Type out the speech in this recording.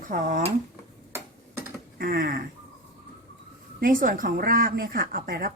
ของ ในส่วนของรากเนี่ยค่ะเอาไปรับ